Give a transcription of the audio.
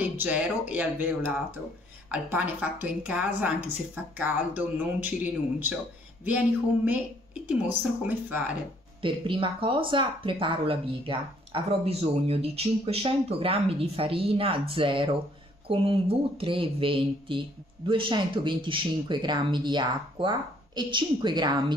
Leggero e alveolato. Al pane fatto in casa, anche se fa caldo, non ci rinuncio. Vieni con me e ti mostro come fare. Per prima cosa preparo la biga. Avrò bisogno di 500 g di farina zero con un V320, 225 g di acqua e 5 g.